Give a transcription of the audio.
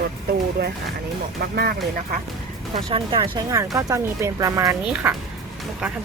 รถตู้ด้วยค่ะ อันนี้เหมาะมากๆเลยนะคะฟังก์ชันการใช้งานก็จะมีเป็นประมาณนี้ค่ะ ลูกค้าท่าน